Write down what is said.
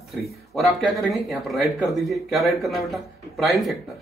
3। और आप क्या करेंगे, यहाँ पर राइट कर दीजिए। क्या राइट करना है बेटा, प्राइम फैक्टर।